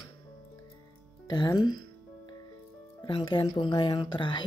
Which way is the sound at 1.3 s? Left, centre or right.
Centre.